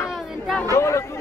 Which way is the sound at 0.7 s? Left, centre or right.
Left.